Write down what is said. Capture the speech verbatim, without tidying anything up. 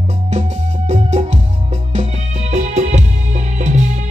(no speech)